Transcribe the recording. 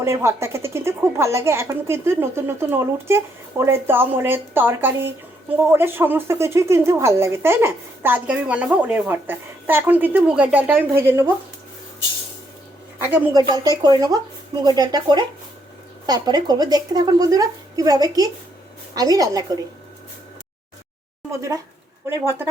ওলের ভর্তা খেতে কিন্তু খুব ভালো লাগে। এখন কিন্তু নতুন নতুন ওল উঠছে, ওলের দম, ওলের তরকারি, ওলের সমস্ত কিছুই কিন্তু ভালো লাগে, তাই না? তা আজকে আমি বানাবো ওলের ভর্তা। তা এখন কিন্তু মুগের ডালটা আমি ভেজে নেবো। আগে মুগের ডালটাই করে নেবো, মুগের ডালটা করে তারপরে করবো। দেখতে থাকুন বন্ধুরা কীভাবে কি আমি রান্না করি। বন্ধুরা, ওলের ভর্তাটা।